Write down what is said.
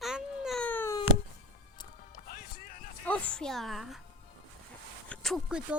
Anne. Of ya. Çok kötü.